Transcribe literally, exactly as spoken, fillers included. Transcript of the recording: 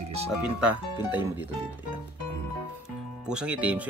Papinta, pintay mo dito, dito. Yan. Pusang itim. So,